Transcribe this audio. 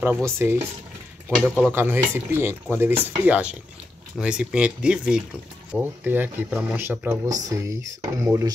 Pra vocês quando eu colocar no recipiente, quando ele esfriar, gente. No recipiente de vidro. Voltei aqui pra mostrar pra vocês o molho.